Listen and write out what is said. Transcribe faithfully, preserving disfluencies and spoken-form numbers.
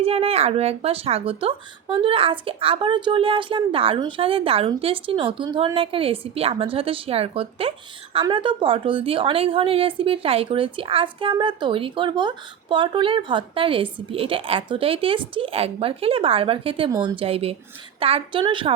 জানাই আরও একবার স্বাগত। বন্ধুরা, আজকে আবারও চলে আসলাম দারুণ স্বাদে দারুণ টেস্টি নতুন ধরনের একটা রেসিপি আপনাদের সাথে শেয়ার করতে। আমরা তো পটল দিয়ে অনেক ধরনের রেসিপি ট্রাই করেছি, আজকে আমরা তৈরি করব পটলের ভর্তার রেসিপি। এটা এতটাই টেস্টি, একবার খেলে বারবার খেতে মন চাইবে। তার জন্য সব।